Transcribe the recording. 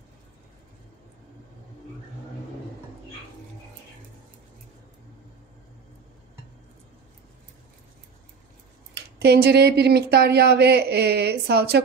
Tencereye bir miktar yağ ve salça.